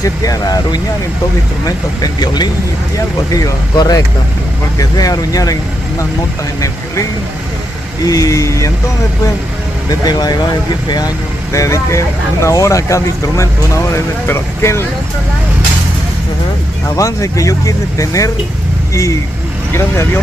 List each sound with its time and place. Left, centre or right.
0.0 s speech: left
2.0 s speech: left
3.7 s speech: left
8.0 s speech: left
9.8 s speech: left
11.5 s speech: left
16.8 s speech: left